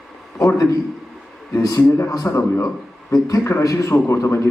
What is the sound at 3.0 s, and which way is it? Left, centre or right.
A man's voice, left.